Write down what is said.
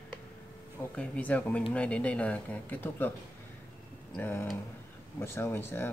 Ok, video của mình hôm nay đến đây là kết thúc rồi. Buổi sau mình sẽ.